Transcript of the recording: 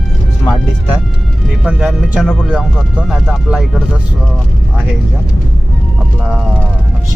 Smart दिसतात. मी पण जाईन, मी चंद्रपूरला जाऊन करतो, नाही तर आपला इकडचाच आहे एक्झाम आपला.